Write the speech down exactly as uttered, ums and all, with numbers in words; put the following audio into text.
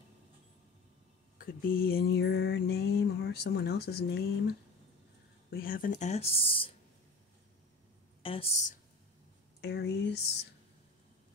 Could be in your name or someone else's name. We have an S, S, Aries.